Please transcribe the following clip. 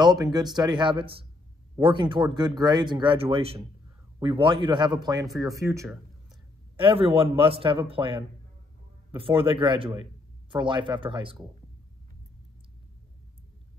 Developing good study habits, working toward good grades and graduation. We want you to have a plan for your future. Everyone must have a plan before they graduate for life after high school.